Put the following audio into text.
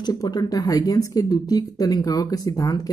Important है Huygens के द्वितीयक तरंगिकाओं के सिद्धांत के।